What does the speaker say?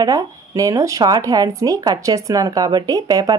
ఇక్కడ నేను short హ్యాండ్స్ని cut చేస్తున్నాను కాబట్టి పేపర్